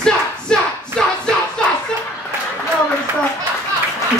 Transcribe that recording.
Stop, stop, stop, stop, stop, stop. No, stop.